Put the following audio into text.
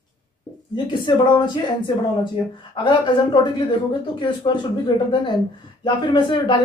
ये किससे बड़ा होना चाहिए, एन से बड़ा होना चाहिए। अगर आप एसिम्प्टोटिकली देखोगे तो k square should be greater than n, या फिर मैं इसे।